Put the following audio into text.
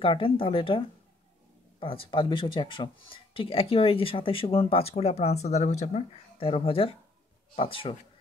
কাটেন তাহলে এটা 5, 5 20 হচ্ছে 100। ঠিক একইভাবে এই যে 2700 গুণন 5 করলে আপনার আনসার দাঁড়াবে হচ্ছে আপনার 13,500।